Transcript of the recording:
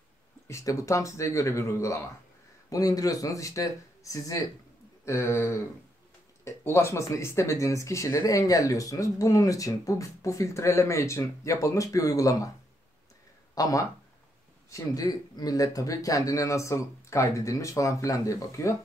İşte bu tam size göre bir uygulama. Bunu indiriyorsunuz, işte sizi ulaşmasını istemediğiniz kişileri engelliyorsunuz. Bunun için, bu filtreleme için yapılmış bir uygulama. Ama şimdi millet tabii kendine nasıl kaydedilmiş falan filan diye bakıyor.